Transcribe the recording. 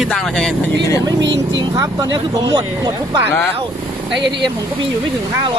มีตังค์อะไรยังไงอยู่ พี่ ที่เนี่ย ผมไม่มีจริงๆครับ ตอนนี้คือผมหมดทุกบาทแล้ว ใน ATM ผมก็มีอยู่ไม่ถึง 500